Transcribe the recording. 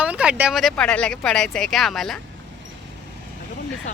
खड्ड्यामध्ये पडायचं आहे का आम्हाला? अगं पण मी.